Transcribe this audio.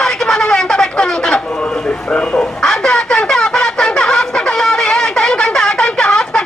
మనం వెంట పెట్టుకుని ఉంటున్నాం. అర్ధరాత్రి అంటే అపరాత్రి అంటే హాస్పిటల్లో ఏ టైం కంటే ఆ టైంకి హాస్పిటల్.